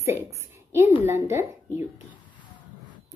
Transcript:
6 in London, UK.